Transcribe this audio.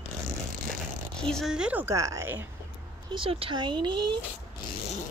He's a little guy. He's so tiny.